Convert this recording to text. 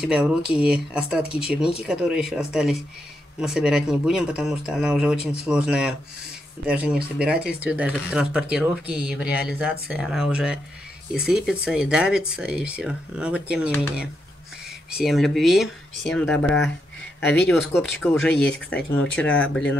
Себя в руки, и остатки черники, которые еще остались, мы собирать не будем, потому что она уже очень сложная. Даже не в собирательстве, даже в транспортировке и в реализации она уже и сыпется, и давится, и все. Но вот тем не менее. Всем любви, всем добра. А видео с копчика уже есть, кстати. Мы вчера были на